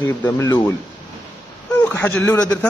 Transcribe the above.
يبدا من الأول. هذوك الحاجة الأولى درتها.